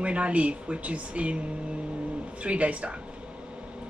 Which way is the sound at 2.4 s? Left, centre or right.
Right.